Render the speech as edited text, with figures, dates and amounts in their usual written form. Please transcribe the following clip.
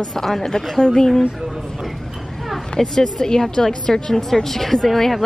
On the clothing. It's just that you have to search and search because they only have